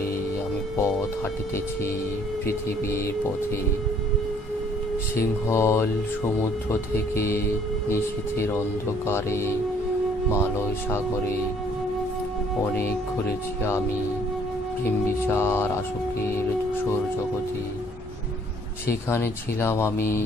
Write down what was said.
আমি পথ হাঁটিতেছি পৃথিবীর পথে, সিংহল সমুদ্র থেকে নিশীথের অন্ধকারে মালয় সাগরে। অনেক ঘুরেছি আমি বিম্বিসার অশোকের ধূসর জগতে, সেখানে ছিলাম আমি।